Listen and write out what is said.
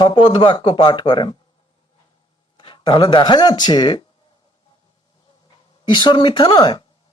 শপথ বাক্য পাঠ করেন। তাহলে দেখা যাচ্ছে ঈশ্বর মিথ্যা নয়।